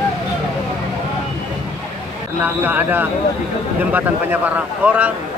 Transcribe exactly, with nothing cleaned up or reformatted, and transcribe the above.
Karena nggak ada jembatan penyeberangan orang.